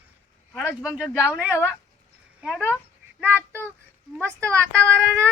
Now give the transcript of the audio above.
હળો શુભમ, ચોક જાવ નહીં હવે? હેડો ના, આજ તો મસ્ત વાતાવરણ.